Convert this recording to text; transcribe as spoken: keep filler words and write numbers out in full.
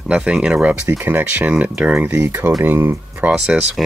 Nothing interrupts the connection during the coding process.